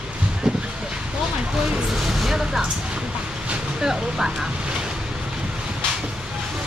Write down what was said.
我要买鲑鱼。你要多少？500。对，500啊。